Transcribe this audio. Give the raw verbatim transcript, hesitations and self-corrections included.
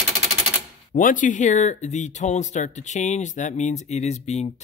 Once you hear the tone start to change, that means it is being